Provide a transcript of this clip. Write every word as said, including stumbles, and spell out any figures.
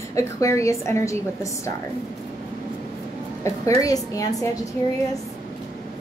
Aquarius energy with the star. Aquarius and Sagittarius.